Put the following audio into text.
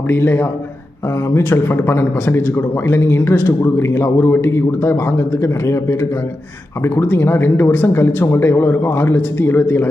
அப்படி இல்லையா mutual fund 12% கொடுக்கும். இல்லை நீங்கள் இன்ட்ரெஸ்ட்டு கொடுக்குறீங்களா, ஒரு வட்டிக்கு கொடுத்தா வாங்குறதுக்கு நிறைய பேர் இருக்காங்க. அப்படி கொடுத்தீங்கன்னா 2 வருஷம் கழித்து உங்கள்கிட்ட எவ்வளோ இருக்கும்? 6,77,000.